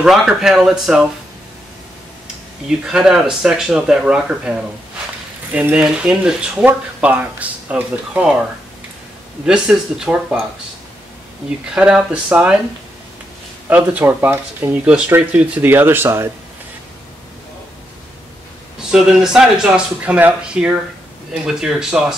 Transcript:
The rocker panel itself, you cut out a section of that rocker panel, and then in the torque box of the car, this is the torque box. You cut out the side of the torque box and you go straight through to the other side. So then the side exhaust would come out here and with your exhaust.